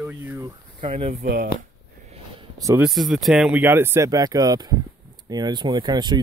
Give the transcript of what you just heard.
Show you kind of, so this is the tent. We got it set back up, and I just want to kind of show you.